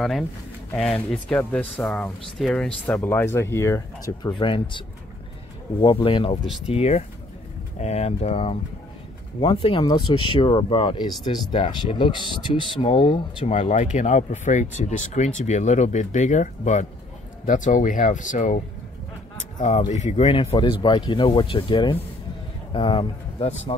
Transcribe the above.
And it's got this steering stabilizer here to prevent wobbling of the steer. And one thing I'm not so sure about is this dash. It looks too small to my liking. I prefer the screen to be a little bit bigger, but that's all we have. So if you're going in for this bike, you know what you're getting. That's not